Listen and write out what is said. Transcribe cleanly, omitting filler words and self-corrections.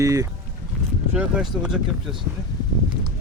İyi. Şuraya karşı ocak yapacağız şimdi.